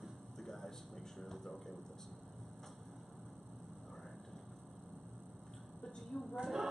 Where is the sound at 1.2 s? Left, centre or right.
Centre.